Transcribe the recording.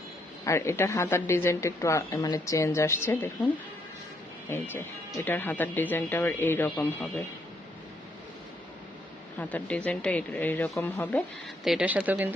আর এটার হাতার ডিজাইনটা একটু মানে চেঞ্জ আসছে, দেখুন এই যে এটার হাতার ডিজাইনটা আবার এইরকম হবে, হাতার ডিজাইনটা এইরকম হবে। তো এটার সাথেও কিন্তু।